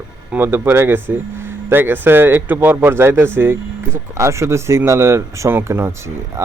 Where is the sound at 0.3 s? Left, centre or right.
Right.